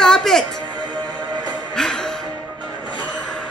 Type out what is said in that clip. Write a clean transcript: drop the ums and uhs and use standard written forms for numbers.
Stop it!